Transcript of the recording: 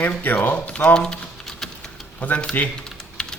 해볼게요. sum %d.